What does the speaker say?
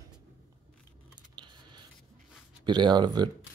Bit out of it.